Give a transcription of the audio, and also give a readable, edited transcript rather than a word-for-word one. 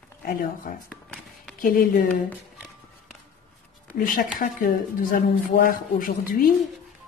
Alors, quel est le chakra que nous allons voir aujourd'hui?